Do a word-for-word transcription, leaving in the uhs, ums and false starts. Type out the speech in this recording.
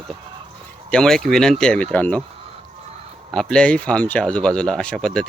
त्यामुळे एक विनंती आहे मित्रांनो, आपल्याही फार्मच्या आजूबाजूला अशा पद्धतीने.